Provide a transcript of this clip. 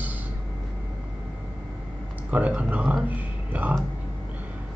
Correct or not? Yeah.